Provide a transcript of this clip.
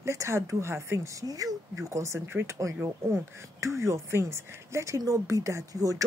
Let her do her things. You concentrate on your own. Do your things. Let it not be that you're just.